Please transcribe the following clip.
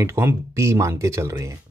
को हम P मान के चल रहे हैं।